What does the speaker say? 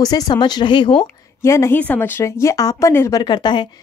उसे समझ रहे हो या नहीं समझ रहे, ये आप पर निर्भर करता है।